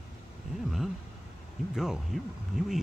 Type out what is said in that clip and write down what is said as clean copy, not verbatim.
Yeah, man. You go. You eat.